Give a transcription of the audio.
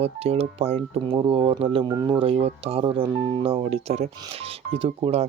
47.3 ಓವರ್ನಲ್ಲಿ 356 ರನ್ನ ಹೊಡಿತಾರೆ. ಇದು ಕೂಡ.